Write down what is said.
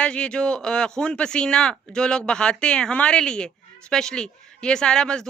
ये जो खून पसीना जो लोग बहाते हैं हमारे लिए स्पेशली, ये सारा मजदूर।